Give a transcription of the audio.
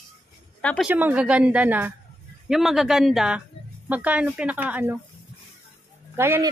Tapos yung magaganda na, yung magaganda, magkano pinaka ano? Gaya nito.